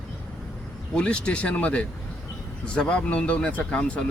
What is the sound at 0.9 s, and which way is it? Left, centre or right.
Speech, centre.